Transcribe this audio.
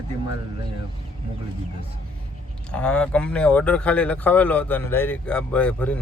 માલ અહીંયા મોકલી દીધો છે. આ કંપનીએ ઓર્ડર ખાલી લખાવેલો હતો અને ડાયરેક્ટ આ ભાઈ ભરીને.